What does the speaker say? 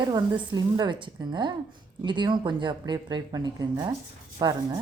வந்து ஸ்லிம்மில் வச்சுக்கோங்க. இதையும் கொஞ்சம் அப்படியே ஃப்ரை பண்ணிக்கோங்க. பாருங்கள்.